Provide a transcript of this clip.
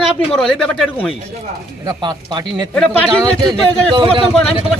আপনি মরল, এই ব্যাপারটা এরকম হয়ে গেছে। এটা পার্টির নেতৃত্ব, এটা পার্টির নেতৃত্ব, এটা সমর্থন করেন। আমি সবার।